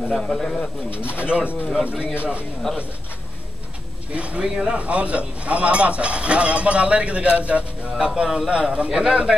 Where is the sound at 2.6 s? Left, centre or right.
Centre.